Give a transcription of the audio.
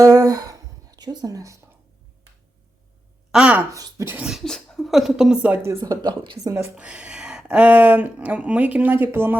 Що занесло? А, то там ззаді згадала, що занесло. В моїй кімнаті поламали.